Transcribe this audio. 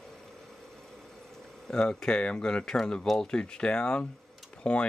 Okay, I'm going to turn the voltage down.